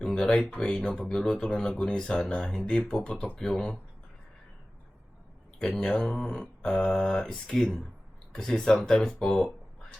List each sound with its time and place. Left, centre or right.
0.0 s speech: centre
5.5 s speech: centre